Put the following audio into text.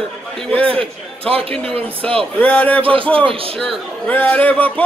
He wasn't talking to himself. We are Liverpool. Just to be sure. We are Liverpool.